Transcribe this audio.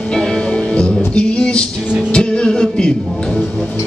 Of East Dubuque.